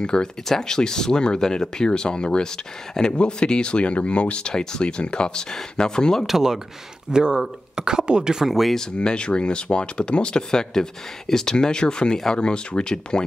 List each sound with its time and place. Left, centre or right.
0.0 s speech: centre
6.2 s speech: centre
8.5 s speech: centre
8.9 s speech: left